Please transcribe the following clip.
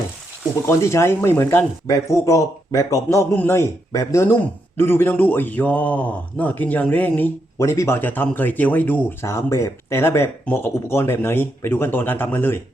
อุปกรณ์ที่ใช้ไม่เหมือนกัน แบบฟูกรอบ แบบกรอบนอกนุ่มใน แบบเนื้อนุ่ม ดูดูพี่น้องดูไอ้ยอน่ากินอย่างแรงนี้ วันนี้พี่บ่าวจะทำไข่เจียวให้ดู 3 แบบ แต่ละแบบเหมาะกับอุปกรณ์แบบไหน ไปดูขั้นตอนการทำกันเลย